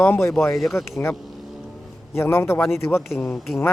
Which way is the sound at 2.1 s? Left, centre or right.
Left.